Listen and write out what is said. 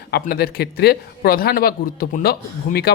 আপনাদের ক্ষেত্রে প্রধান বা গুরুত্বপূর্ণ ভূমিকা।